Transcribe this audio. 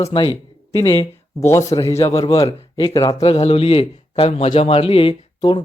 नाही. तिने बॉस रहेजाबरोबर एक रात्र घालवलीये, काय मजा मारलीये, तोंड.